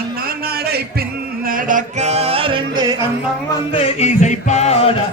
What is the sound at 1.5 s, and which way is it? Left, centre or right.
Music, right.